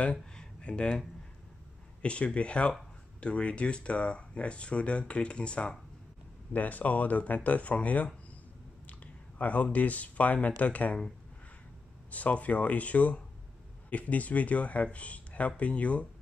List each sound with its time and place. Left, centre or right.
0.0 s a sound: centre
2.0 s speech: left
6.5 s speech: left
12.1 s speech: left